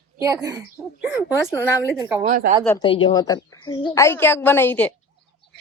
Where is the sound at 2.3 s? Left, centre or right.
Right.